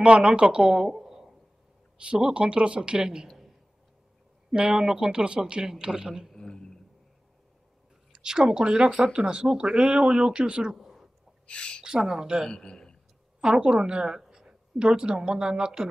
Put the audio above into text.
まあなんかこう、すごいコントラストが綺麗に、明暗のコントラストが綺麗に撮れたね。しかもこのイラクサっていうのはすごく栄養を要求する草なので、あの頃ね、ドイツでも問題になったの。